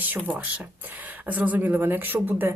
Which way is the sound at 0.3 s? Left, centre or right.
Right.